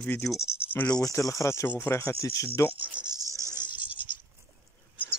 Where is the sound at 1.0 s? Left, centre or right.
Left.